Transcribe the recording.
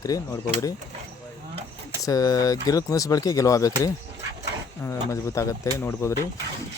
ರೀ. ನೋಡ್ಬೋದು ರೀ. ಗಿಲ್ ಕುಂದಿಸ್ ಬಳಕೆ ಗೆಲುವಾಗಬೇಕು ರೀ, ಮಜಬೂತ್ ಆಗುತ್ತೆ. ನೋಡ್ಬೋದು ರೀ.